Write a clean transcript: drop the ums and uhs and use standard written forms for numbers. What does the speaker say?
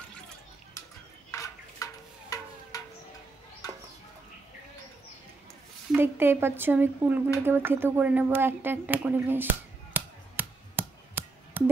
দেখতেই পাচ্ছ আমি কুলগুলোকে এবার থেতো করে নেব একটা একটা করে বেশ।